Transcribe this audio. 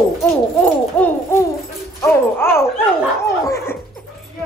Ooh, ooh, ooh, ooh, ooh. Oh, oh, ooh, ooh.